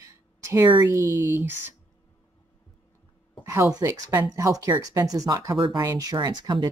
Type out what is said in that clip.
Terry's healthcare expenses not covered by insurance come to